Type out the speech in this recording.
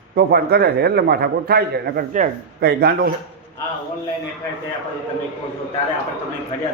તોફાન કરે છે એટલે માથાકૂટ થાય છે, નકર કે કંઈ ગાંડો છે. આ ઓનલાઈન એફઆઈઆર થયા પછી તમે કહો છો ત્યારે આપણે તમને ફરિયાદ.